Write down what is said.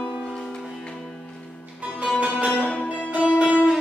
(no speech)